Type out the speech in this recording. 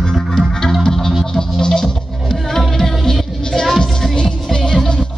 A million doubts creeping.